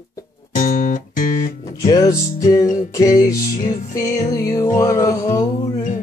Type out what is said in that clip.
Just in case you feel you wanna hold her.